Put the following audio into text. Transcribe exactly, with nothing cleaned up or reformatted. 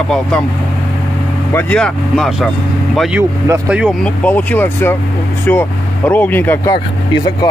Там бадья наша. Бадью достаем. Ну, получилось все, все ровненько, как и заказано.